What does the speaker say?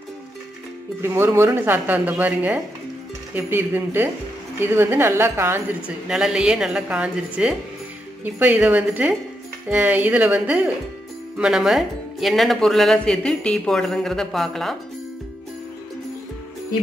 இப்படி மொறு மொறுன்னு சத்தம் அந்த பாருங்க எப்படி இருக்குன்ட்டு. இது வந்து நல்லா காஞ்சிருச்சு, நிழல்லையே நல்லா காஞ்சிருச்சு. இப்போ இதை வந்துட்டு இதில் வந்து நம்ம என்னென்ன பொருளெல்லாம் சேர்த்து டீ போடுறதுங்கிறத பார்க்கலாம்.